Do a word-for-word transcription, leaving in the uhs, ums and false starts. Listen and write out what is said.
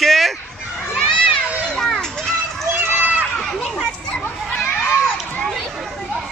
Okay.